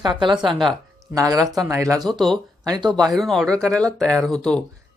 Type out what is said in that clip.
काकाला सांगा. नागराजचा नाईलाज होतो आणि तो बाहेरून ऑर्डर करायला तयार होतो.